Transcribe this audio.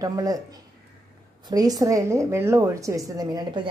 നമ്മൾ ഫ്രീസറിൽ വെള്ളം ഒഴിച്ച് വെച്ചിരുന്ന മീനാണ്. ഇപ്പോൾ.